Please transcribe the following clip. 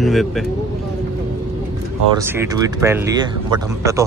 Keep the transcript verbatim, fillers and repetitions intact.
वे पे, और seat wheat पहन ली है, बट हम पे तो।